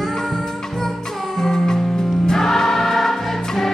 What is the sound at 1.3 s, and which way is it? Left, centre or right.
Music, centre.